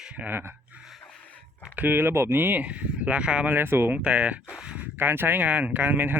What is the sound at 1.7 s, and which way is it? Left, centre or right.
Speech, right.